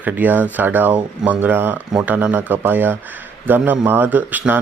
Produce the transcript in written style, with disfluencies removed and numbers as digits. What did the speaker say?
ખડિયા, સાડાઉ, મંગરા, મોટા નાના કપાયા ગામના માધ સ્નાન.